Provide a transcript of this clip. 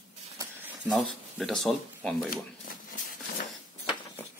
Now let us solve one by one.